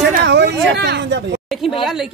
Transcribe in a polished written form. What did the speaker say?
देखी भैया।